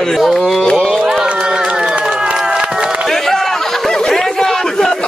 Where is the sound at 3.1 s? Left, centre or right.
Centre.